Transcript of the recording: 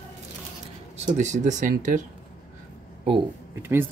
So this is the center O. It means